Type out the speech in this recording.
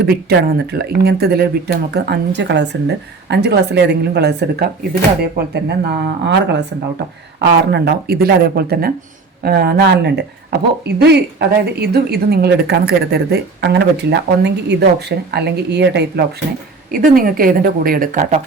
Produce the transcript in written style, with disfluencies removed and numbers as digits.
ബിറ്റാണ് വന്നിട്ടുള്ളത്. ഇങ്ങനത്തെ ഇതിൽ ബിറ്റ് നമുക്ക് 5 കളേഴ്സ് ഉണ്ട്. 5 കളേഴ്സിൽ ഏതെങ്കിലും കളേഴ്സ് എടുക്കാം. ഇതിലും അതേപോലെ തന്നെ 6 കളേഴ്സ് ഉണ്ടാവും കേട്ടോ. 6 ഉണ്ടാവും. ഇതിൽ അതേപോലെ തന്നെ 4 ഉണ്ട്. അപ്പോൾ ഇത്, അതായത് ഇതും ഇതും നിങ്ങൾ എടുക്കാൻ കരുതരുത്, അങ്ങനെ പറ്റില്ല. ഒന്നെങ്കിൽ ഇത് ഓപ്ഷൻ, അല്ലെങ്കിൽ ഈ ടൈപ്പിലെ ഓപ്ഷൻ. ഇത് നിങ്ങൾക്ക് ഏതിന്റെ കൂടെ എടുക്കാം കേട്ടോ.